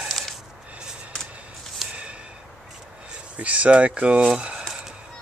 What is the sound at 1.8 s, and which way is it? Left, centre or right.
Snort, centre.